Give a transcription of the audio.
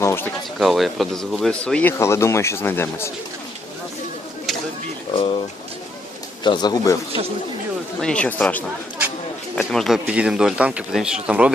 Знову ж таки цікаво, я, правда, загубив своїх, але думаю, що знайдемося. Та, загубив. Ну, нічого страшного. Давайте, можливо, підійдемо до альтанки, подивимося, що там робиться.